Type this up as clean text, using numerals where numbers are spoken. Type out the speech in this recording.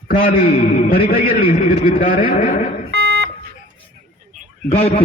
ಖಾಲಿ ಬರಿಗೈಯಲ್ಲಿ ಹಿಂದಿರುಗಿದ್ದಾರೆ ಗೌತು.